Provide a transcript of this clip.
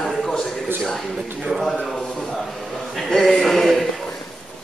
Le cose che tu sai.